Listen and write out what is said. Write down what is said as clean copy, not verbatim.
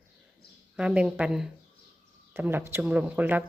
มาแบ่งปัน สำหรับชมรมคนรัก